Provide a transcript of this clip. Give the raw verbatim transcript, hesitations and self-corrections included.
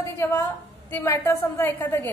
जेव्हा ते मॅटर समजा एखादं गेलं.